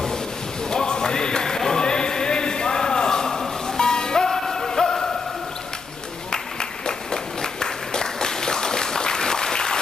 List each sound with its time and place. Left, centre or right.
0.7 s music: left
1.6 s a sound: centre
6.3 s applause: left